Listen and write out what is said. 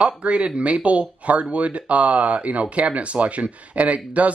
Upgraded maple hardwood, cabinet selection, and it does